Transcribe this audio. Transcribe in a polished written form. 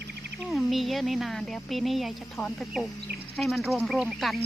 มีเยอะนี่นาเดี๋ยวปีนี้ยายจะถอนไปปลูกให้มันรวมๆกัน